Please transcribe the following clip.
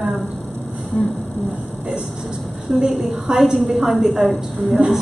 Ground. It's completely hiding behind the oat from the other.